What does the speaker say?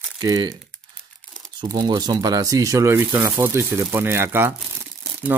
que supongo que son para... Sí, yo lo he visto en la foto y se le pone acá. No.